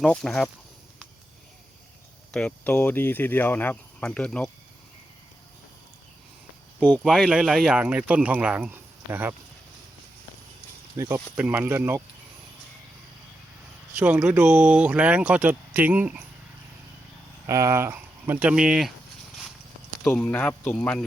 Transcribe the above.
นกนะครับ เติบโตดีทีเดียวนะครับ มันเลือดนก ปลูกไว้หลาย ๆ อย่างในต้นทองหลางนะครับ นี่ก็เป็นมันเลือดนก ช่วงฤดูแล้งเขาจะทิ้ง มันจะมี ตุ่มนะครับ ตุ่มมัน